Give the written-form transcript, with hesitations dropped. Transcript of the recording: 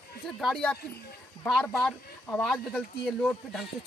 इसलिए गाड़ी आपकी बार बार आवाज़ बदलती है, लोड पे ढंग से।